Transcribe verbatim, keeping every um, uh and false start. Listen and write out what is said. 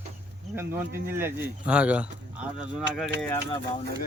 दोन तीन जिल्ह्याची. हा का? अर्धा जुनागड आहे, अर्धा भावनगर.